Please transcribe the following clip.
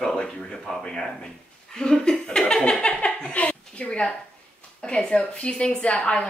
Felt like you were hip-hopping at me at that point. Here we got, okay, so a few things that I learned.